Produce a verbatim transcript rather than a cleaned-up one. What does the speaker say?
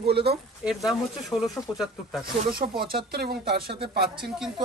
বলে দাও। এর দাম হচ্ছে ষোলোশো পঁচাত্তর টাকা। ষোলোশো পঁচাত্তর, এবং তার সাথে পাচ্ছেন কিন্তু।